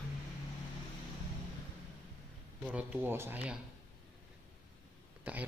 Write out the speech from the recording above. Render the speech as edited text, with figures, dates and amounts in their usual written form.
Morotuo saya. Kita.